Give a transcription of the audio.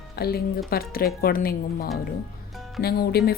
ಅಲ್ಲಿಂಗ್ ಪರ್ತ್ರೆ ಕೊಡ್ನಿಂಗ್ ಉಮ್ಮ ಅವರು. ನಂಗೆ ಉಡಿಮೆ.